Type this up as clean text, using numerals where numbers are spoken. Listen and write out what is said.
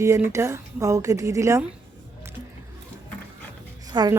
বিরিয়ানিটা বাবুকে দিয়ে দিলাম। সাড়ে।